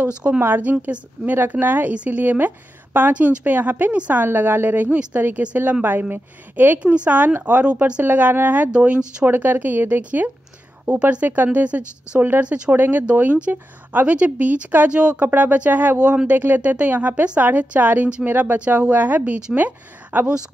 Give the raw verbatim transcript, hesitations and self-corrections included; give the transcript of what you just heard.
उसको मार्जिन के में रखना है, इसीलिए मैं पाँच इंच पे यहाँ पे निशान लगा ले रही हूँ इस तरीके से लंबाई में। एक निशान और ऊपर से लगाना है दो इंच छोड़ करके, ये देखिए ऊपर से कंधे से शोल्डर से छोड़ेंगे दो इंच। अब ये जो बीच का जो कपड़ा बचा है वो हम देख लेते हैं, तो यहाँ पे साढ़े चार इंच मेरा बचा हुआ है बीच में। अब उसको।